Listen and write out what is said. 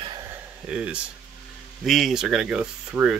Is these are going to go through.